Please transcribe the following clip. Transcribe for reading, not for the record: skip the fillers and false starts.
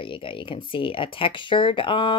There you go. You can see a textured